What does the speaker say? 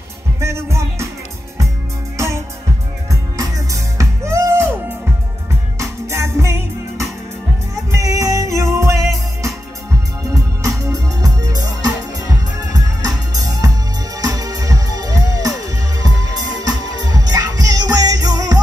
Man and woman, woo! You got me in your way. Got me where you want.